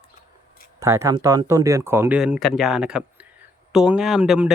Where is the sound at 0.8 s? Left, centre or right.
Centre.